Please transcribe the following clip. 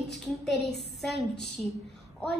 Gente, que interessante. Olha.